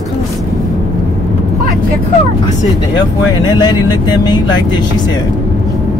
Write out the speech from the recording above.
Park your car. I said the F word, and that lady looked at me like this. She said,